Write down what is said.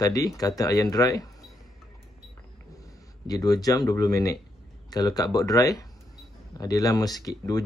Tadi kata iron dry dia 2 jam 20 minit. Kalau cardboard dry dia lama sikit, 2